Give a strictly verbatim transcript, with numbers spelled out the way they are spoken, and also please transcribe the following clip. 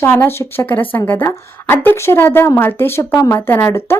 ಶಾಲಾ ಶಿಕ್ಷಕರ ಸಂಘದ ಅಧ್ಯಕ್ಷರಾದ ಮಾಲ್ತೇಶಪ್ಪ ಮಾತನಾಡುತ್ತಾ.